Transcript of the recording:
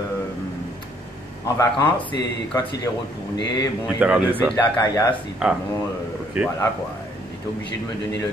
En vacances et quand il est retourné, bon, il me devait de la caillasse et puis bon, voilà quoi. Il était obligé de me donner le